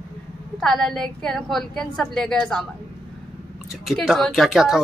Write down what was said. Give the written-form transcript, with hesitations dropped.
ताला लेके खोल के सब ले गए सामान। अच्छा, कितना क्या क्या था?